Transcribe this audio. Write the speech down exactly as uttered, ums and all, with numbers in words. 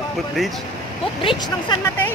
Footbridge? Footbridge ng San Mateo.